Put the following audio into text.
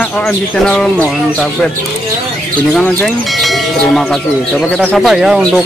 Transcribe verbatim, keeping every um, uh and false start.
O M G Channel Mantap Web. Bunyikan lonceng. Terima kasih. Coba kita sapa ya untuk.